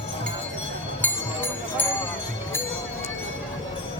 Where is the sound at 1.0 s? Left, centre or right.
Centre.